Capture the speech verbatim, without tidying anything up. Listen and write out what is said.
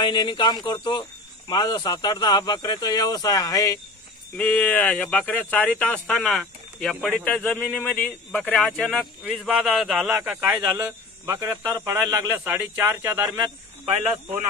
महिन्यांनी काम करतो. माझा सात आठ दहा बकऱ्याचा व्यवसाय आहे. मी या बकऱ्या चारित असताना या पडित्या जमिनीमध्ये बकऱ्या अचानक वीज बाधा झाला का काय झालं, बकऱ्या तर पडायला लागल्या. साडेचारच्या दरम्यान पहिलाच फोन.